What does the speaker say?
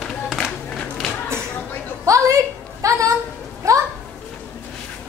Balik kanan, gerak.